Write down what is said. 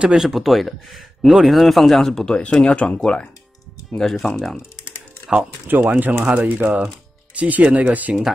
这边是不对的。如果你在这边放这样是不对，所以你要转过来，应该是放这样的。好，就完成了它的一个机器人的一个形态。